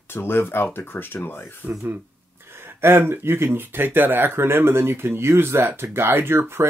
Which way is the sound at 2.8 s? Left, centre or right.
Right.